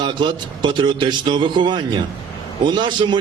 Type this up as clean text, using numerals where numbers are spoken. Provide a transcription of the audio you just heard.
Заклад патріотичного виховання. У нашому